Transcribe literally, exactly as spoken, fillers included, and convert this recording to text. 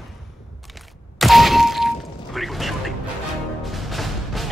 Very good shooting.